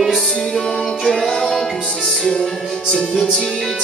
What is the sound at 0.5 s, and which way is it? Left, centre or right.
Music, centre.